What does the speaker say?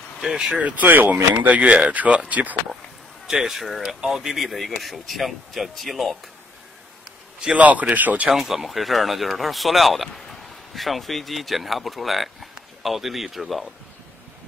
这是最有名的越野车吉普，这是奥地利的一个手枪，叫 Glock。Glock 这手枪怎么回事呢？就是它是塑料的，上飞机检查不出来，奥地利制造的。